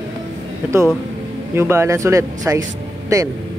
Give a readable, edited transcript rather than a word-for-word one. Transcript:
Ito, New Balance ulit, size 10.